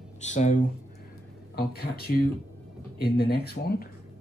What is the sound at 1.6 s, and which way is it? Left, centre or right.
Speech, left.